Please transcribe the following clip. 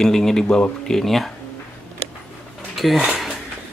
Linknya di bawah video ini ya. Oke.